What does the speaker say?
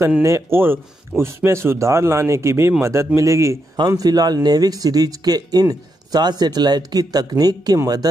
करने और उसमें सुधार लाने की भी मदद मिलेगी। हम फिलहाल नेविक सीरीज के इन 7 सैटेलाइट की तकनीक की मदद